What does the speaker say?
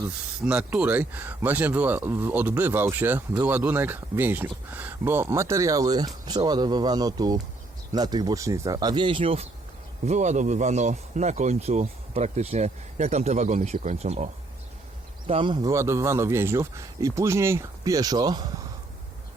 Na której właśnie odbywał się wyładunek więźniów, bo materiały przeładowywano tu na tych bocznicach, a więźniów wyładowywano na końcu praktycznie, jak tam te wagony się kończą, o. Tam wyładowywano więźniów i później pieszo.